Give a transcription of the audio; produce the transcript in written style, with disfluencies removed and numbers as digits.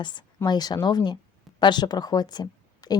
Мої шановні першопроходці. І